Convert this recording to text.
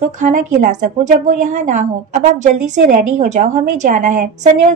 को खाना खिला सकूं जब वो यहाँ ना हो। अब आप जल्दी से रेडी हो जाओ, हमें जाना है। सन्योल।